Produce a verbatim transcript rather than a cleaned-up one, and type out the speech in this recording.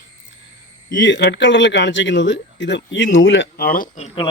ഈ റെഡ് കളറിൽ കാണിച്ചിരിക്കുന്നത് ഇത് ഈ നൂല് ആണ് റെഡ് കളർ.